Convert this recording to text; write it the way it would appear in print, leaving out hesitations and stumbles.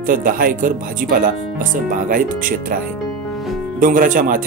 तर 10 एकर भाजीपाला असं बागायत क्षेत्र आहे. डोंगराच्या माथ्यावर.